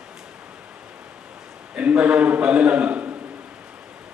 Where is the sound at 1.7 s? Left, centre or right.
Right.